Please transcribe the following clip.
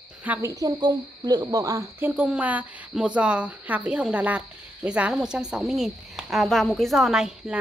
Hạc vĩ Thiên Cung, lữ bộ Thiên Cung, một giò hạc vĩ hồng Đà Lạt với giá là 160.000. Và một cái giò này là.